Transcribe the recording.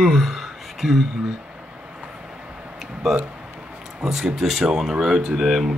Excuse me. But let's get this show on the road today, and we'll